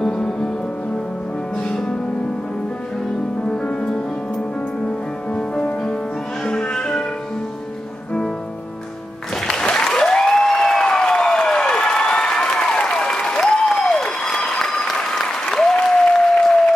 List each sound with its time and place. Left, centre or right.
0.0 s music: centre
3.4 s music: left
9.5 s applause: centre